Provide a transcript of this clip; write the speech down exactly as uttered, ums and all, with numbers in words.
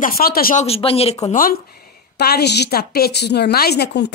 Falta jogos de banheiro econômico, pares de tapetes normais, né, com